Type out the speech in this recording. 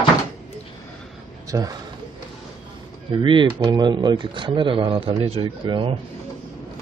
자, 위에 보면 이렇게 카메라가 하나 달려져 있고요.